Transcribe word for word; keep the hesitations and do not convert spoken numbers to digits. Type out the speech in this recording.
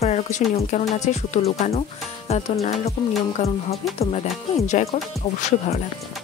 আরও কিছু নিয়মকানুন আছে, সুতো লুকানো, তো নানান রকম নিয়মকানুন হবে, তোমরা দেখো, এনজয় করো, অবশ্যই ভালো লাগবে।